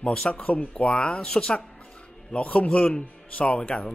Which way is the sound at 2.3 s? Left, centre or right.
Left.